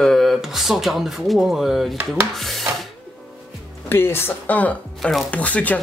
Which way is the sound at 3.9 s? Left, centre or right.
Left.